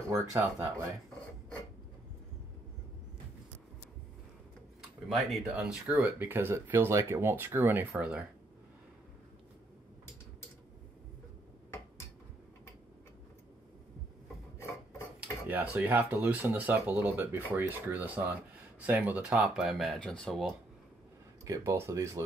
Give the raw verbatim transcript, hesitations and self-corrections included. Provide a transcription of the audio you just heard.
It works out that way. We might need to unscrew it because it feels like it won't screw any further. Yeah, so you have to loosen this up a little bit before you screw this on. Same with the top, I imagine. So we'll get both of these loose.